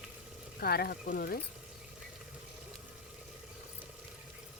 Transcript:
ಖಾರ ಹಾಕೋನು ರೀ.